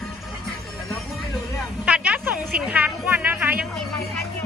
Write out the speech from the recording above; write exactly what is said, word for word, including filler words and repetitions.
ตัดยอดส่งสินค้าทุกวันนะคะ ยังมีบางท่านยัง